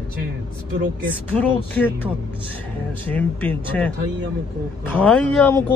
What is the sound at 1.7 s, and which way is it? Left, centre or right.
Speech, centre.